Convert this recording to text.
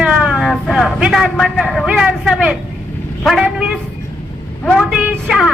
विधानसभेत फडणवीस, मोदी, शहा.